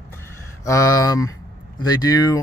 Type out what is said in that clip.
They do